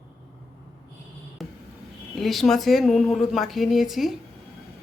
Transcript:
ইলিশ মাছে নুন হলুদ মাখিয়ে নিয়েছি।